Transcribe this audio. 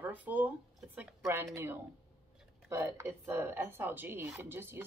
Neverfull. It's like brand new, but it's a SLG. You can just use